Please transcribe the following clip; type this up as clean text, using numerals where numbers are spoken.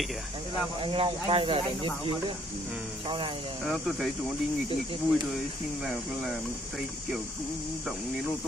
Anh Long quay về để nghiên cứu đấy. Sau này là Tôi thấy chúng nó đi nghịch nghịch vui rồi xin vào tôi làm thấy kiểu cũng rộng đến ô tô.